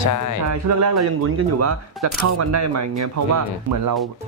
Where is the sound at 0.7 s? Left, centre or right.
Right.